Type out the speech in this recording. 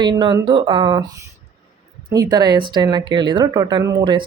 ಇನ್ನೊಂದು ಈ ಥರ ಹೇರ್ ಸ್ಟೈಲ್ನ ಕೇಳಿದರು. ಟೋಟಲ್ ಮೂರು ಹೇರ್.